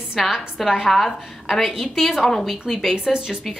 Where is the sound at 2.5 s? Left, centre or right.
Centre.